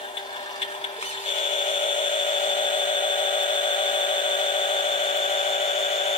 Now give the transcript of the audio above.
(no speech)